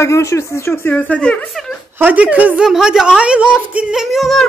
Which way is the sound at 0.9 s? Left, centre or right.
Centre.